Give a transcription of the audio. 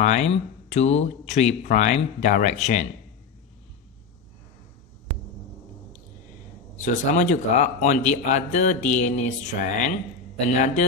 To 3 prime direction. So sama juga on the other DNA strand, another.